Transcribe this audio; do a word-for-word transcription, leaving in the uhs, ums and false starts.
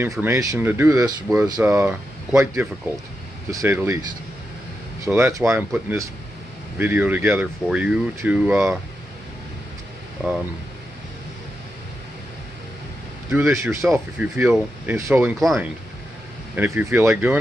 Information to do this was uh, quite difficult, to say the least. So that's why I'm putting this video together for you to uh, um, do this yourself if you feel so inclined. And if you feel like doing